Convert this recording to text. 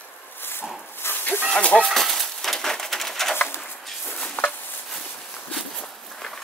Hij mag op.